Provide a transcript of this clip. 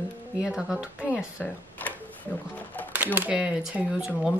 위에다가 토핑했어요. 요게 제 요즘